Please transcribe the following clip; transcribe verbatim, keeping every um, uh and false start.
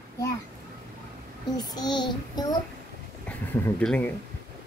Yeah. You see you? Galing eh.